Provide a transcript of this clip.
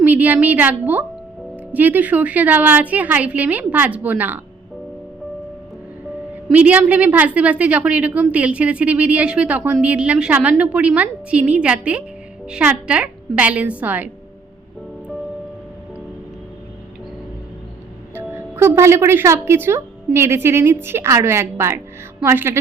মিডিয়ামেই রাখবো, যেহেতু সর্ষে দেওয়া আছে হাই ফ্লেমে ভাজবো না। মিডিয়াম ফ্লেমে ভাজতে ভাজতে যখন এরকম তেল ছেড়ে ছেড়ে বেরিয়ে আসবে তখন দিয়ে দিলাম সামান্য পরিমাণ চিনি, যাতে স্বাদটার ব্যালেন্স হয়। খুব ভালো করে সব কিছু নেড়ে চেড়ে নিচ্ছি আরও একবার। মশলাটা।